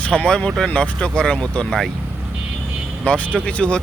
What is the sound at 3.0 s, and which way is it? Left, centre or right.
Speech, left.